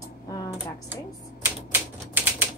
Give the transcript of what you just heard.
Backspace.